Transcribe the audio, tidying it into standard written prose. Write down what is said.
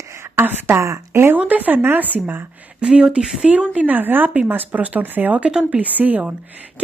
Αυτά λέγονται θανάσιμα, διότι φθείρουν την αγάπη μας προς τον Θεό και τον πλησίον.